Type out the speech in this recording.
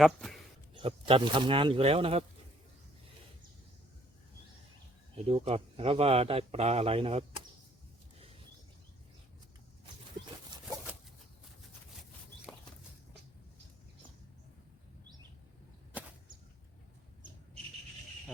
ครับ ครับจันทำงานอีกแล้วนะครับ ให้ดูก่อนนะครับว่าได้ปลาอะไรนะครับ